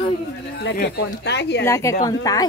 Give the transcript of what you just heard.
La que contagia. La que contagia.